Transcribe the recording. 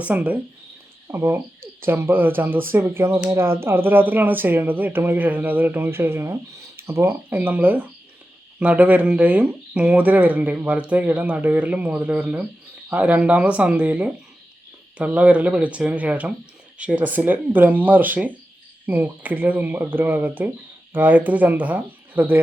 ഉണ്ട്. അപ്പോൾ ഛന്ദസ് ജപിക്കുക എന്ന് പറഞ്ഞാൽ അർദ്ധരാത്രിയിലാണ് ചെയ്യേണ്ടത്. 8 മണിക്ക് ശേഷം, രാത്രി 8 മണിക്ക് ശേഷമാണ്. അപ്പോൾ നമ്മൾ നടുവിരലിന്റെയും മോതിരവിരലിന്റെയും വലത്തേ കൈയുടെ നടുവിരലും മോതിരവിരലിന്റെയും ആ രണ്ടാമത് സന്ധിയിൽ തള്ളവിരൽ പിടിച്ചതിന് ശേഷം ശിരസിൽ ബ്രഹ്മർഷി, മൂക്കിലെ അഗ്രഭാഗത്ത് ഗായത്രി ഛന്ദഃ, ഹൃദയ.